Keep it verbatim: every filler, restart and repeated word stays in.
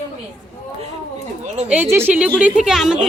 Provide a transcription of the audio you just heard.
এই যে শিলিগুড়ি থেকে আমাদের।